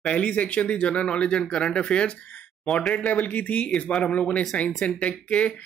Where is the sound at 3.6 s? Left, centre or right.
Centre.